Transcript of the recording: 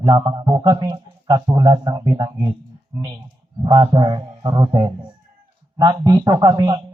Lamang po kami katulad ng binanggit ni Father Rodel. Nandito kami.